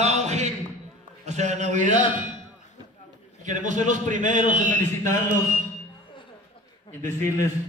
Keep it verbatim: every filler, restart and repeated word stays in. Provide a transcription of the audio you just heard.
Hacia la Navidad. Y queremos ser los primeros en felicitarlos, en decirles.